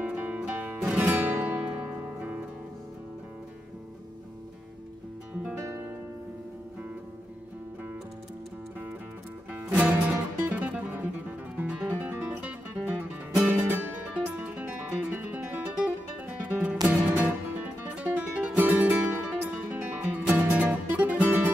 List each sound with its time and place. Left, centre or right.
0.0 s music: centre
9.5 s music: centre